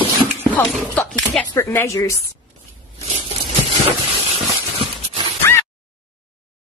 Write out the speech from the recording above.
Call fucking desperate measures.